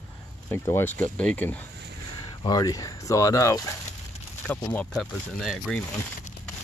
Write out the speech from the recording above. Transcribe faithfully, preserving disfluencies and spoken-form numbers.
I think the wife's got bacon already thawed out. A couple more peppers in there, green ones.